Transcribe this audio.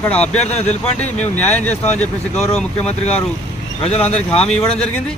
అక్కడ అభ్యర్థన తెలపండి, మేము న్యాయం చేస్తామని చెప్పేసి గౌరవ ముఖ్యమంత్రి గారు ప్రజలందరికీ హామీ ఇవ్వడం జరిగింది.